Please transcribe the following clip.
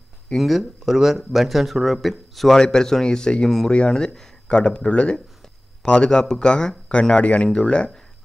இங்கு ஒருவர் பன்சன் சுடரப்பில் சுவாலை பரிசோதனை செய்யும் முறையானது காட்டப்பட்டுள்ளது. பாதுகாப்புக்காக கண்ணாடி அணிந்துள்ளார்.